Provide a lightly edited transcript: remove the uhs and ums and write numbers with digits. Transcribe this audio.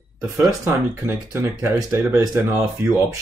The first time you connect to an Acterys database, there are a few options.